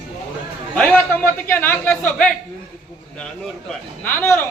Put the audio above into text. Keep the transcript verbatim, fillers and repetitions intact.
ಐವತ್ತೊಂಬತ್ತಕ್ಕೆ ನಾಲ್ಕು less bait. ನಾನೂರು ರೂಪಾಯಿ. ನಾನೂರು.